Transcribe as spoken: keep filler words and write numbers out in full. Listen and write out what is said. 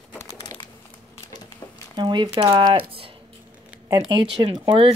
And we've got an Ancient Origin.